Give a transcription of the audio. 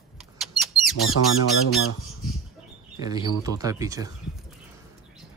मौसम आने वाला है तुम्हारा। ये देखिए वो तोता है पीछे।